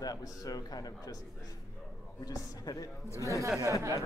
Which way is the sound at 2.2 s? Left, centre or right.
Left.